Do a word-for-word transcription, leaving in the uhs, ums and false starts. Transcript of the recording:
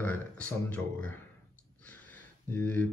係新做嘅，呢啲。